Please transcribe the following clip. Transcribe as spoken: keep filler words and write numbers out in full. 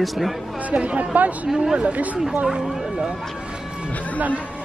Skal vi have bolsje nu, eller risengrød, eller eller andet?